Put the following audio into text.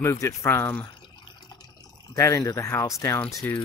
Moved it from that end of the house down to